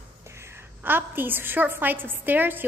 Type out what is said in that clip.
Up these short flights of stairs,